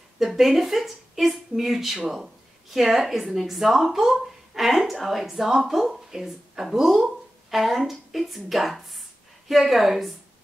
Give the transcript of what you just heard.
The benefit is mutual. Here is an example, and our example is a bull and its guts. Here goes.